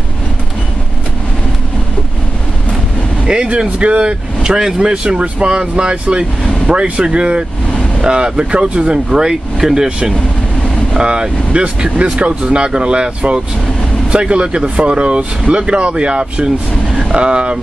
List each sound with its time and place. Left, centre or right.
3.3 s speech: right
4.4 s speech: centre
11.0 s speech: right